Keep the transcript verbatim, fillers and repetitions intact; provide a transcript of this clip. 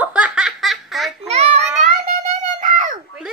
No, no, no, no, no, no.